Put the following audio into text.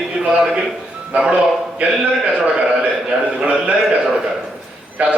രീതിയിലുള്ളതാണെങ്കിൽ നമ്മളോ എല്ലാവരും കച്ചവടക്കാരാ അല്ലേ? ഞാൻ നിങ്ങളെല്ലാവരും കച്ചവടക്കാരാണ്.